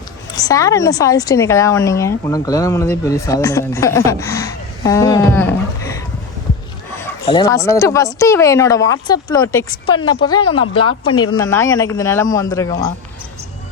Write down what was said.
Sir என்ன சாதிச்சுட்டு என்னை கல்யாணம் பண்ணீங்க? உனக்கு கல்யாணம் பண்ணதே பெரிய சாதனை தாண்டி. கல்யாணம் ஃபஸ்ட்டு இவ என்னோட வாட்ஸ்அப்பில் டெக்ஸ்ட் பண்ணப்பவே நான் பிளாக் பண்ணியிருந்தேன்னா எனக்கு இந்த நிலைமை வந்திருக்குமா?